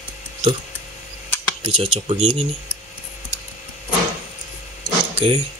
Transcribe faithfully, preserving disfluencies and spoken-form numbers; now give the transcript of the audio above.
Tuh, lebih cocok begini nih. Oke.